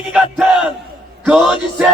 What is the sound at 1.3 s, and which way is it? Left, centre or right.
Music, centre.